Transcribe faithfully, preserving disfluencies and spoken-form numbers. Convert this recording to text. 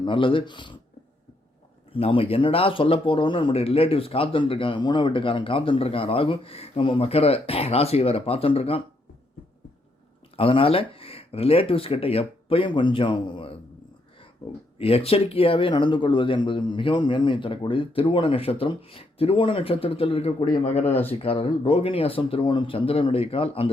நல்லது. நாம் என்னடா சொல்ல போகிறோம்னு நம்முடைய ரிலேட்டிவ்ஸ் காத்துன்னு இருக்காங்க. மூணாவது வீட்டுக்காரன் காத்துன்னு இருக்கான். ராகு நம்ம மக்கர ராசியை வேறு பார்த்துன்னு இருக்கான். அதனால் ரிலேட்டிவ்ஸ் கிட்ட எப்பயும் கொஞ்சம் எச்சரிக்கையாகவே நடந்து கொள்வது என்பது மிகவும் மேன்மையை தரக்கூடியது. திருவோண நட்சத்திரம், திருவோண நட்சத்திரத்தில் இருக்கக்கூடிய மகர ராசிக்காரர்கள் ரோகிணி அஸ்தம் திருவோணம் சந்திரனுடைய கால் அந்த.